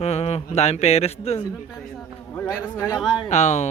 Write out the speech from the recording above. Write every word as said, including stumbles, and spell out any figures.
Oo, daming Perez dun. Wala, wala nga. Oo.